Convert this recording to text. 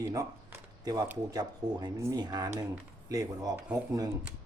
เนาะแต่ว่าปูจับคู่ให้มันมี51เลขมันออก61